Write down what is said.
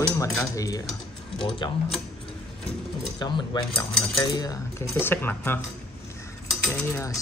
Với mình đó thì bộ chống mình quan trọng là cái set mặt ha. Cái.